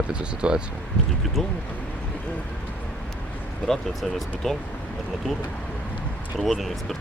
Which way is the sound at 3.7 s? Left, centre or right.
Centre.